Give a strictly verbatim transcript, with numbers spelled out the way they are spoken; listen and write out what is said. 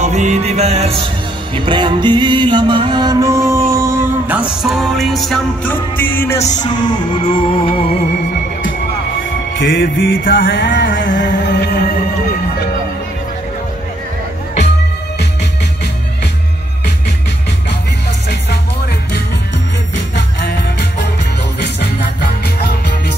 Diverso, mi prendi la mano, da soli siamo tutti nessuno. Che vita è? La vita senza amore, dimmi tu che vita è. Oh, dove sei andata? Oh, mi